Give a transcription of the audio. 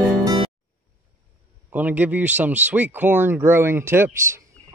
Going to give you some sweet corn growing tips.